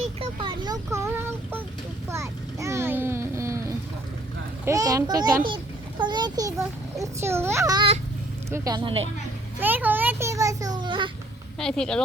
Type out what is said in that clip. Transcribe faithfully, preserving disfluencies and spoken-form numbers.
ก็ผ่านนกของเราก็ปวดได้ อืมอืมคือกันคือกัน ของไอ้ที่บ่สูงอะ คือกันนั่นแหละ แม่ของไอ้ที่บ่สูงอะ ให้อาทิตย์เอา